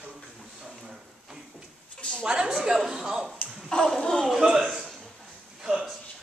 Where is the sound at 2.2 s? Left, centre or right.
Right.